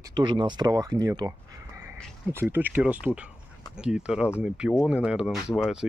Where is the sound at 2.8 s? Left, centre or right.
Right.